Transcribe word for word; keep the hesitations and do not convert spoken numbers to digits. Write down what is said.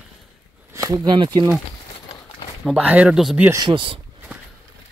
Chegando aqui no, no Barreiro dos Bichos.